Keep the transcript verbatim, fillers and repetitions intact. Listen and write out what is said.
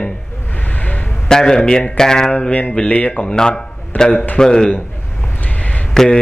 តែវាមានកាលមានវេលាកំណត់ត្រូវធ្វើគឺ។